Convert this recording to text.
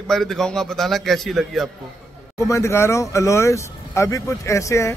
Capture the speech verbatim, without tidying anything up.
एक बार दिखाऊंगा, बताना कैसी लगी आपको। तो मैं दिखा रहा हूँ अलॉयज अभी कुछ ऐसे हैं।